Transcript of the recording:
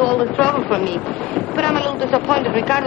All the trouble for me. But I'm a little disappointed Ricardo.